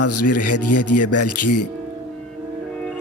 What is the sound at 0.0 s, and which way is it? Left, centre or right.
Speech, left.